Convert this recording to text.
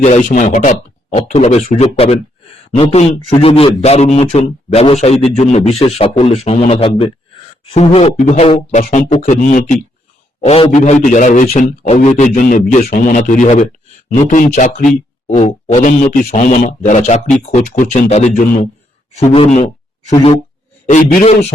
এই সময় হঠাৎ অর্থ লাভের সুযোগ পাবেন। নতুন সুযোগের দ্বার উন্মোচন, ব্যবসায়ীদের জন্য বিশেষ সাফল্যের সম্ভাবনা থাকবে। শুভ বিবাহ বা সম্পর্কের উন্নতি, অবিবাহিত যারা রয়েছেন অবিবাহিতের জন্য বিয়ের সম্ভাবনা তৈরি হবে। নতুন চাকরি ও পদোন্নতির সম্ভাবনা, যারা চাকরি খোঁজ করছেন তাদের জন্য সুবর্ণ সুযোগ। এই বিরল।